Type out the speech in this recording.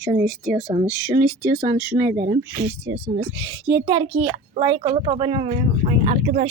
Şunu istiyorsanız, şunu istiyorsanız şunu ederim. Şunu istiyorsanız. Yeter ki like olup abone olmayı unutmayın arkadaşlar.